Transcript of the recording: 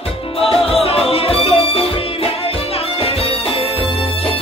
Sabiendo ku mi reina merece.